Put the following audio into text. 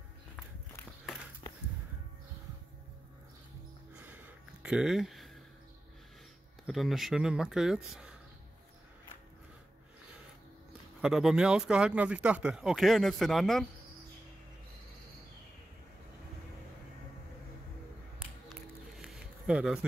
Okay. Hat er eine schöne Macke jetzt. Hat aber mehr ausgehalten, als ich dachte. Okay, und jetzt den anderen. Ja, da ist